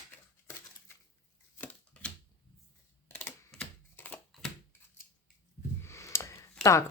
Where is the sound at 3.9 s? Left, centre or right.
Left.